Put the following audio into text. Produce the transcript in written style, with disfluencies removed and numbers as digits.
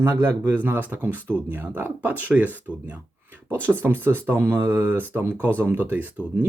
Nagle jakby znalazł taką studnię, tak? Patrzy, jest studnia. Podszedł z tą kozą do tej studni.